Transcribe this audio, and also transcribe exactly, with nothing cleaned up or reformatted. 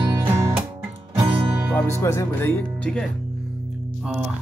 तो आप इसको ऐसे बजाइए, ठीक है। आ,